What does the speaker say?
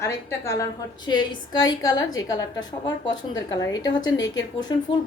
আরেকটা কালার হচ্ছে sky colour, যে কালারটা সবার পছন্দের কালার। এটা হচ্ছে নেকের পোর্শন, ফুল।